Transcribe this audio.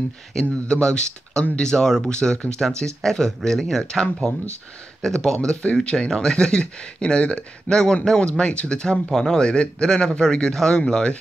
in the most undesirable circumstances ever, really. You know, tampons, they're the bottom of the food chain, aren't they? You know, no one's mates with a tampon, are they? They don't have a very good home life.